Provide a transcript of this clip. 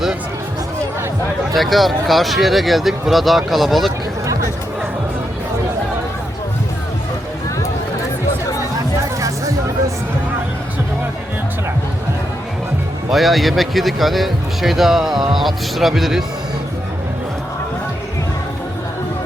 Tekrar karşı yere geldik. Burada daha kalabalık. Bayağı yemek yedik, hani bir şey daha atıştırabiliriz.